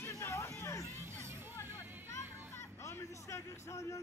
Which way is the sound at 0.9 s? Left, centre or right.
Right.